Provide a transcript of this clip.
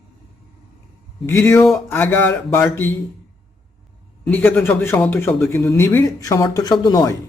গৃহ, আগার, বাটি, নিকেতন শব্দের সমার্থক শব্দ, কিন্তু নিবিড় সমার্থক শব্দ নয়।